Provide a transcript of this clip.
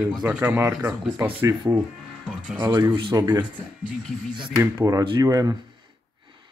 W zakamarkach kupa syfu, ale już sobie z tym poradziłem.